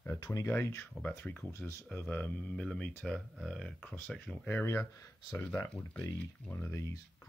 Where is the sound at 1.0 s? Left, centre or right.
Left.